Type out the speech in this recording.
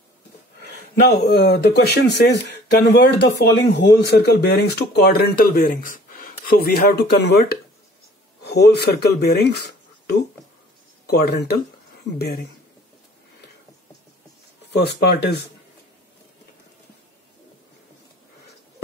Now the question says convert the following whole circle bearings to quadrantal bearings. So we have to convert whole circle bearings to quadrantal bearing. First part is